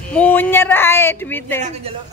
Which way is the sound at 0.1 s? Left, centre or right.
Centre.